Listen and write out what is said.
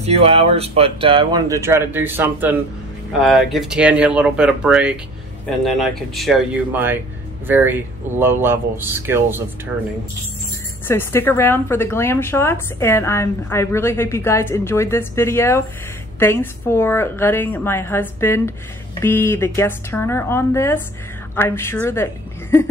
Few hours, but I wanted to try to do something, give Tanya a little bit of break, and then I could show you my very low-level skills of turning. So stick around for the glam shots, and I really hope you guys enjoyed this video. Thanks for letting my husband be the guest turner on this. I'm sure that